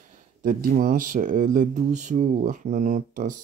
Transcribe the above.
Te dimanche le 12 wax nañu tas.